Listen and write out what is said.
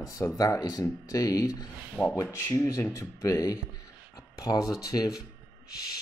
So that is indeed what we're choosing to be, a positive.